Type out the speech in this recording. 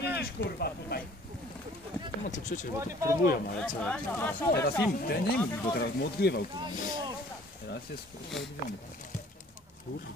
Nie ma co krzyczeć, bo to próbują, ale co jak Teraz nie mógł, bo teraz mu odgrywał kurwa. Teraz jest kurwa usprawiedliwiony. Kurwa.